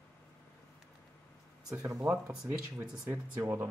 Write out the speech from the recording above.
Циферблат подсвечивается светодиодом.